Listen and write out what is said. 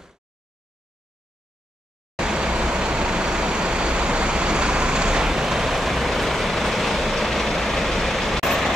(no speech)